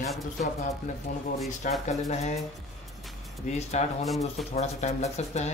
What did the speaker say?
यहाँ पे दोस्तों आप अपने फ़ोन को रीस्टार्ट कर लेना है। रीस्टार्ट होने में दोस्तों थोड़ा सा टाइम लग सकता है।